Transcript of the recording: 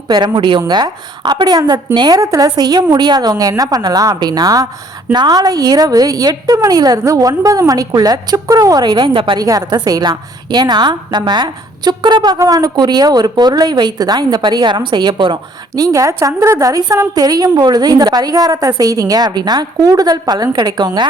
பெற முடியுங்க. அப்படி அந்த நேரத்தில் செய்ய முடியாதவங்க என்ன பண்ணலாம் அப்படின்னா, நாளை இரவு 8 மணிலேருந்து 9 மணிக்குள்ள சுக்கிர ஓரையில் இந்த பரிகாரத்தை செய்யலாம். ஏன்னா நம்ம சுக்கிர பகவானுக்குரிய ஒரு பொருளை வைத்து தான் இந்த பரிகாரம் செய்ய போகிறோம். நீங்கள் சந்திர தரிசனம் தெரியும் பொழுது இந்த பரிகாரத்தை செய்தீங்க அப்படின்னா கூடுதல் பலன் கிடைக்குங்க.